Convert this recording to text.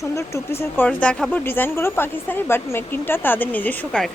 সুন্দর টু পিসের কোর্স দেখাবো। ডিজাইনগুলো পাকিস্তানি, বাট মেকিংটা তাদের নিজস্ব কারখানা।